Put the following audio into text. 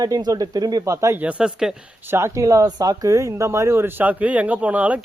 சொல்லிட்டு திரும்பி பார்த்தா எஸ்எஸ்கே ஷாக்கிலா சாக்கு. இந்த மாதிரி ஒரு ஷாக்கு எங்க போனாலும்.